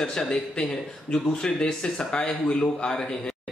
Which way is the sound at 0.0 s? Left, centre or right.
Centre.